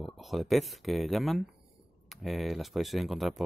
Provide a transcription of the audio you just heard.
Ojo de pez, que llaman. Las podéis encontrar